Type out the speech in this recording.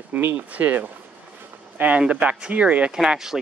Meat too. And the bacteria can actually